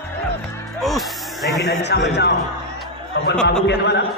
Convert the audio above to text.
लेकिन अच्छा बचाव पवन बाबू के द्वारा।